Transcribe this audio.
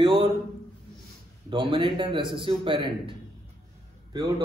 Pure dominant and recessive parent, pure.